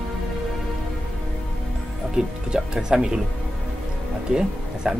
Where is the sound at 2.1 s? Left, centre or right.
Centre.